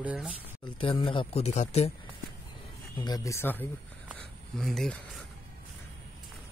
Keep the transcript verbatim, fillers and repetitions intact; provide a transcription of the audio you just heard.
चलते अंदर, आपको दिखाते हैं गैबी साहिब मंदिर।